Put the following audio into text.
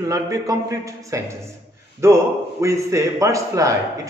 Will not be a complete sentence. Though we say birds fly, it